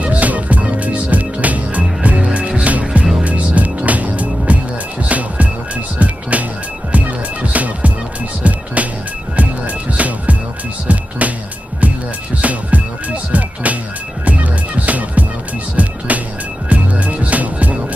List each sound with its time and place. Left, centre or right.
0.0 s music: right
9.9 s music: right
12.4 s music: right